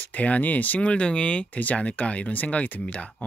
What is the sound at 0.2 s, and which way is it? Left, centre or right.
Speech, left.